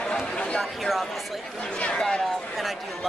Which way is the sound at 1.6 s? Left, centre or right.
Left.